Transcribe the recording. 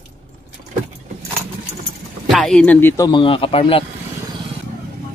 Kainan dito mga kaparmlat.